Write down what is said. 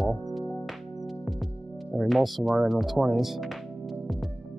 I mean, most of them are in the 20s.